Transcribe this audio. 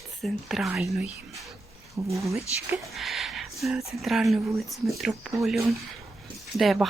Центральної вулички, центральної вулиці Метрополіум, де багато.